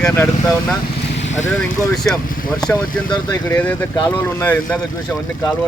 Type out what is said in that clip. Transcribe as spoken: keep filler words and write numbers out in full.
గారిని అడుగుతా ఉన్నా. అదేవిధంగా ఇంకో విషయం, వర్షం వచ్చిన తర్వాత ఇక్కడ ఏదైతే కాలువలు ఉన్నాయో, ఇందాక చూసాం, అన్ని కాలువలు.